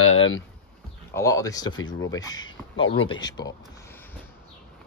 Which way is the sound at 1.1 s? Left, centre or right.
Centre.